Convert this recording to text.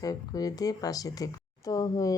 করে দিয়ে পাশে থেকো। তো হয়ে।